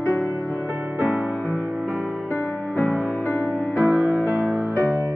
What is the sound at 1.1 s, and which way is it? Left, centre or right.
Music, right.